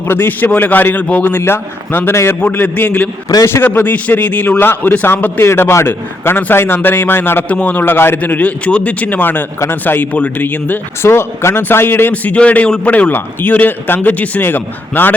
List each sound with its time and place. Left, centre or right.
0.1 s speech: left